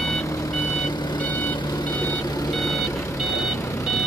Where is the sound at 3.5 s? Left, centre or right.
Left.